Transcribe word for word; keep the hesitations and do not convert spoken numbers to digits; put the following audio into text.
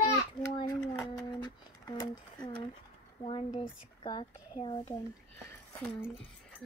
One, one, and one, one this got killed and and.